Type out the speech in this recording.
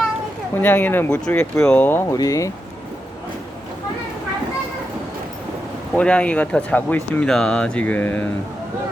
훈양이는 못 주겠고요. 우리 호냥이가 다 자고 있습니다, 지금.